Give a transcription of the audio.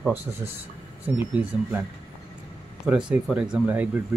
Prosthesis single piece implant. For say for example, hybrid.